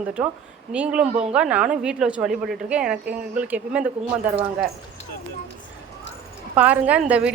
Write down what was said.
வந்துட்டோம். நீங்களும் போங்க, நானும் வீட்டில் வச்சு வழிபட்டுட்டு இருக்கேன். எங்களுக்கு எப்பயுமே இந்த குங்குமம் தருவாங்க. பாருங்கள் இந்த வீடியோ.